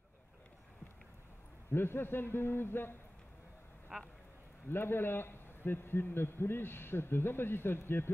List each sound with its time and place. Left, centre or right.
1.7 s a man's voice: left
3.9 s speech: centre
4.6 s a man's voice: left